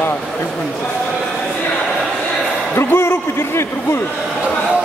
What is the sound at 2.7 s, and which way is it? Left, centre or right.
A man's voice, left.